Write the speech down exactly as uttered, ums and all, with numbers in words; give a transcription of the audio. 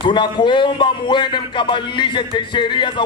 Tunakuomba muende mkabadilishe sheria za.